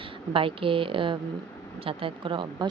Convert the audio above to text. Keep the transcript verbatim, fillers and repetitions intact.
বাইকে যাতায়াত করা অভ্যাস।